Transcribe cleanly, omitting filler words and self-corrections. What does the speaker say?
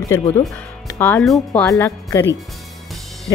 ನೋಡ್ತಿರ್ಬೋದು ಆಲೂ ಪಾಲಕ್ ಕರಿ.